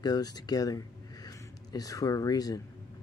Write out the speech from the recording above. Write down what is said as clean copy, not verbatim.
Goes together is for a reason.